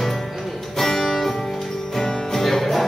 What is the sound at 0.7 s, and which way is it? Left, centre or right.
Music, centre.